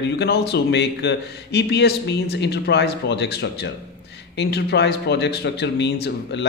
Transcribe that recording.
You can also make EPS means enterprise project structure. Enterprise project structure means